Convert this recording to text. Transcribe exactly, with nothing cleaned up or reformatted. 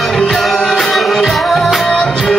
Love.